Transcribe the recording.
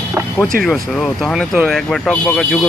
25 বছর। ও তাহলে তো একবার টকবকা যুবক।